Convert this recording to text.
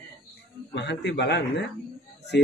මහත්තයා බලන්න.